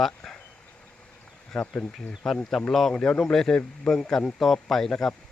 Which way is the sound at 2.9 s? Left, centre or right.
Centre.